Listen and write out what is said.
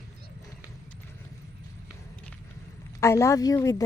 I love you with the